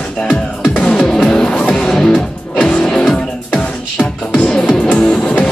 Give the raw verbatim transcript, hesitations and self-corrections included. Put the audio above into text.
Down. Passing out and burning shackles.